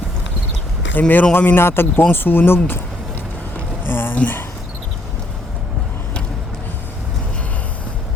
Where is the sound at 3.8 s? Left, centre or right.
Left.